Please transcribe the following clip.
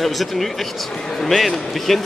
We zitten nu echt voor mij in het begin.